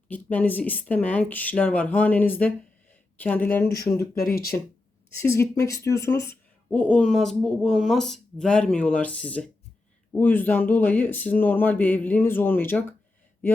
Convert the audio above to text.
Gitmenizi istemeyen kişiler var hanenizde, kendilerini düşündükleri için. Siz gitmek istiyorsunuz. O olmaz, bu olmaz, vermiyorlar sizi. O yüzden dolayı sizin normal bir evliliğiniz olmayacak.